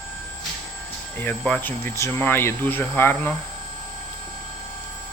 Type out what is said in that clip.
Як бачимо, віджимає дуже гарно.